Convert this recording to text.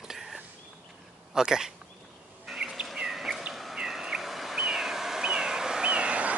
Okay.